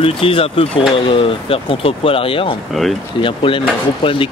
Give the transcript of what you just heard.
On l'utilise un peu pour faire contrepoids à l'arrière. Oui. Il y a un gros problème.